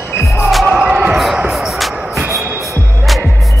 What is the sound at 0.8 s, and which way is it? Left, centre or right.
Basketball bounce, centre.